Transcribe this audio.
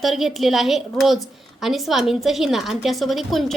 तर घेतलेला आहे रोज आणि स्वामींचं हिना आणि त्यासोबत एक कुंच.